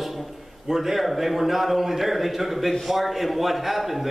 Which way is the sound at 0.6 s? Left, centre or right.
Centre.